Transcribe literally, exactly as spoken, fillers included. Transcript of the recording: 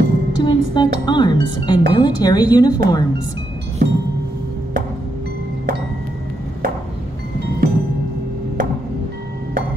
To inspect arms and military uniforms.